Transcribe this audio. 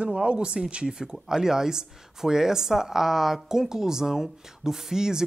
Algo científico. Aliás, foi essa a conclusão do físico.